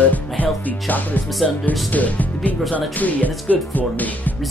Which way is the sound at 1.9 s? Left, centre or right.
Left.